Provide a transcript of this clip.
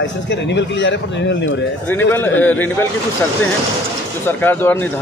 Licence के renewal के लिए जा रहे हैं पर रिन्यूअल नहीं हो रहे हैं। रिन्यूअल की कुछ शर्तें हैं जो सरकार द्वारा निर्धारित।